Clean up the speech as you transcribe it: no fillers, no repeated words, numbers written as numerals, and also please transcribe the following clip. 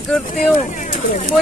करती हूँ।